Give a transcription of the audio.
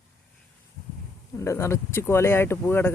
ഉണ്ട്, നിറച്ച് കൊലയായിട്ട് പൂ കിടക്കുന്ന.